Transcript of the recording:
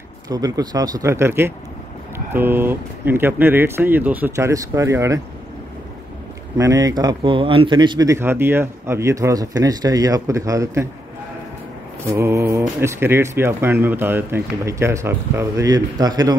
तो बिल्कुल साफ़ सुथरा करके। तो इनके अपने रेट्स हैं। ये 240 स्क्वायर यार्ड है। मैंने एक आपको अनफिनिश भी दिखा दिया, अब ये थोड़ा सा फिनिश्ड है, ये आपको दिखा देते हैं। तो इसके रेट्स भी आपको एंड में बता देते हैं कि भाई क्या हिसाब किताब है। ये दाखिल।